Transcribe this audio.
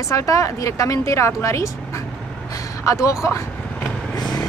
Salta directamente era a tu nariz, a tu ojo.